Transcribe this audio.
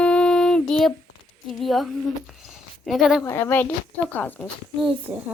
Diye gidiyor. Ne kadar para verdi? Çok azmış. Neyse.